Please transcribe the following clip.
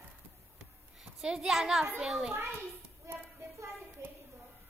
Seriously, I'm not I don't know feeling. Why they put us in creative though.